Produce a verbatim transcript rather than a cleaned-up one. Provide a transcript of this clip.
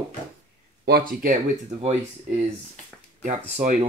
What you get with the device is you have to sign up.